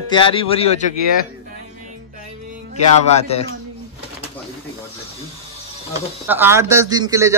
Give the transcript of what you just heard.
तैयारी पूरी हो चुकी है, क्या बात है। 8-10 दिन के लिए।